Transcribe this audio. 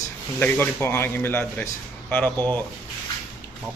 Lagay ko rin po ang aking email address para po.